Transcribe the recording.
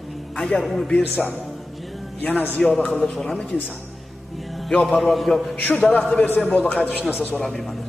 Agar uni bersam, yana ziyoda qil deb so'ramikinsan? Yo Parvardigor, shu daraxtni bersang bo'ldi, qaytib hech narsa so'ramayman.